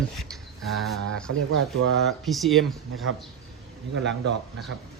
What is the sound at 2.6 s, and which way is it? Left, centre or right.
Speech, right.